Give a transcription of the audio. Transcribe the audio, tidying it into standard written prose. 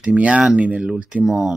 Ultimi anni, nell'ultimo